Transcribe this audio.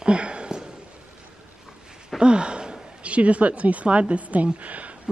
Oh, she just lets me slide this thing.